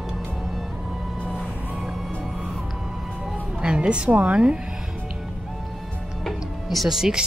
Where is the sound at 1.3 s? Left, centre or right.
Centre.